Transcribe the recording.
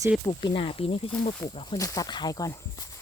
สิได้ปลูกปีหน้า ปีนี้คือยังบ่ปลูกหรอก เพิ่นต้องตัดขายก่อน